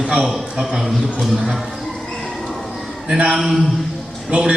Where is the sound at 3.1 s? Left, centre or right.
Right.